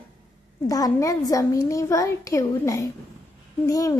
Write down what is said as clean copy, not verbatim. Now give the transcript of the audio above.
धान्य जमिनीवर ठेवू नये. नेहमी.